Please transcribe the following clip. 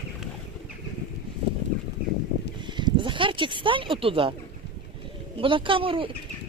Захарчик, стань отуда, бо на камеру.